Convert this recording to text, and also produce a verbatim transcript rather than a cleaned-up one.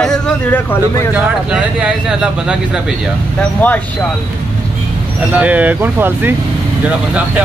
ऐसे तो धीरे खाली में चाट खिलाने ते आए से अल्लाह बंदा किस तरह भेजिया। माशाअल्लाह। ए कौन खवालसी? जेड़ा बंदा।